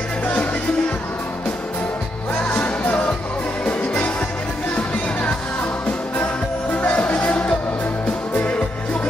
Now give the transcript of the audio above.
About me now. I know you be thinking about me now. Wherever you go, you'll be.